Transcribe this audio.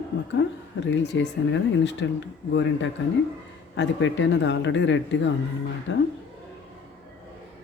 ఒక రీల్ చేశాను కదా, ఇన్స్టెంట్ గోరింటాకు అని, అది పెట్టాను. అది ఆల్రెడీ రెడ్గా ఉందన్నమాట.